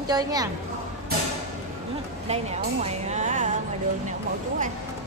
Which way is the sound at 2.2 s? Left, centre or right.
Centre.